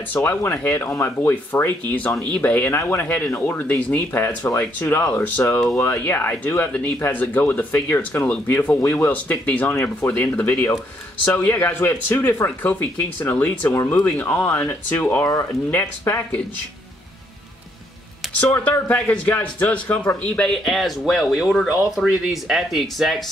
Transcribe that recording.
So I went ahead on my boy Frakey's on eBay, and I went ahead and ordered these knee pads for like $2. So, yeah, I do have the knee pads that go with the figure. It's going to look beautiful. We will stick these on here before the end of the video. So, yeah, guys, we have two different Kofi Kingston Elites, and we're moving on to our next package. So our third package, guys, does come from eBay as well. We ordered all three of these at the exact